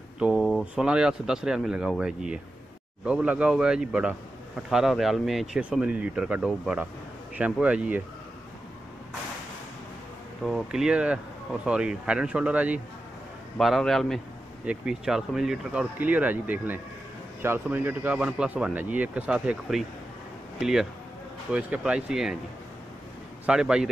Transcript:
तो 16 रियाल से 10 रियाल में लगा हुआ है जी। ये डोव लगा हुआ है जी बड़ा, 18 रियाल में 600 मिलीलीटर का डोव बड़ा शैम्पू है जी ये। तो क्लियर है, और sorry head and shoulder है जी 12 रियाल में एक पीस 400 मिलीलीटर का, और क्लियर है जी, देख लें 400 मिलीलीटर का 1+1 है जी, एक के साथ एक फ्री क्लियर। तो इसके प्राइस ये हैं जी 22.5।